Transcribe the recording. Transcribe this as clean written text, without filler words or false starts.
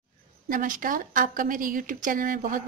नमस्कार, आपका मेरे YouTube channel में बहुत।